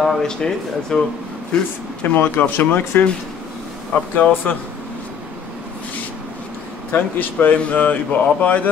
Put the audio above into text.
Jahre steht, also TÜV haben wir, glaube ich, schon mal gefilmt, abgelaufen. Tank ist beim Überarbeiten.